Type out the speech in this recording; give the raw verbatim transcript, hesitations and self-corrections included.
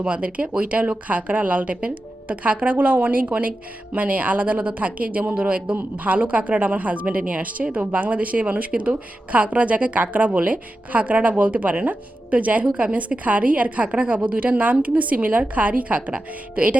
তোমাদেরকে। ওইটা হলো খাকড়া, লাল টাইপের। তো খাকড়াগুলো অনেক অনেক মানে আলাদা আলাদা থাকে। যেমন ধরো একদম ভালো কাঁকড়াটা আমার হাজব্যান্ডে নিয়ে আসছে। তো বাংলাদেশের মানুষ কিন্তু খাকড়া যাকে কাঁকড়া বলে, খাকড়াটা বলতে পারে না। তো যাই হোক, আমি আজকে খাড়ি আর খাকড়া খাবো, দুইটার নাম কিন্তু সিমিলার, খাড়ি খাকড়া। তো এটা।